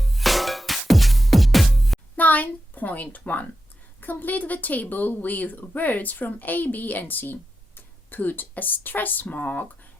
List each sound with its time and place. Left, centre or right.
0.0 s music: centre
2.1 s a woman's voice: left